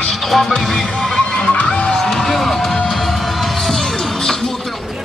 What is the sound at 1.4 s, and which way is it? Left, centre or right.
Music, left.